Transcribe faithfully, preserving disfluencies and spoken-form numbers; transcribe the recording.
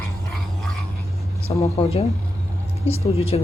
W samochodzie i studzicie.